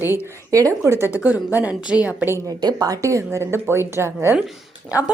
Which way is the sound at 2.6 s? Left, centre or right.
Right.